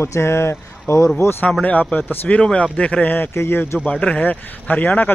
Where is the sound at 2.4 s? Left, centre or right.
Centre; by 3.8 s left.